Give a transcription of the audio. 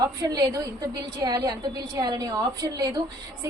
Option లేదు, ఇంత bill చేయాలి, అంత బిల్ చేయాలనే ఆప్షన్ లేదు.